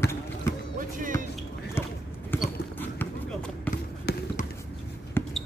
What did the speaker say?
Which is.